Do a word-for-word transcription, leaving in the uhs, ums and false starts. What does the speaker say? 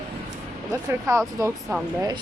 Bu da kırk altı doksan beş.